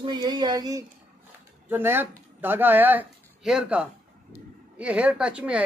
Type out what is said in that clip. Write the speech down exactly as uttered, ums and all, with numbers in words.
में यही आएगी जो नया धागा आया है हेयर का, ये हेयर टच में आएगा।